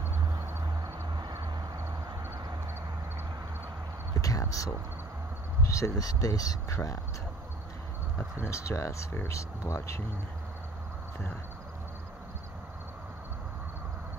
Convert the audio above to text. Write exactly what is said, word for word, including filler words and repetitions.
The capsule, say the spacecraft, up in the stratosphere, watching the